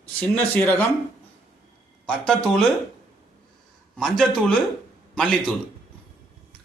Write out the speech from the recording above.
சின்ன சீரகம், வத்தத்தூள், மஞ்சத்தூள், மல்லித்தூள்.